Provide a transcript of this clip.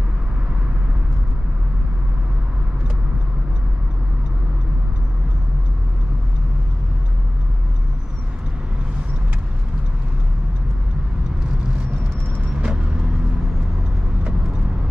(no speech)